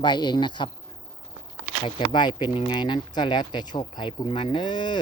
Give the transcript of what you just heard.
ใบเองนะครับ ใครจะใบเป็นยังไงนั้นก็แล้วแต่โชคไผบุญมันเนอ